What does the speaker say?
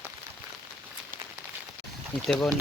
इथे पण.